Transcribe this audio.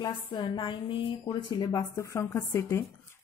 Class 9-এ করেছিলে বাস্তব সংখ্যার সেটে।